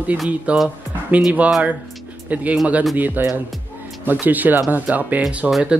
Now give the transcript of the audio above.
Dito, mini bar. Pwede kayong magano dito, yan. Mag-chill sila habang nagkakape. So, ito.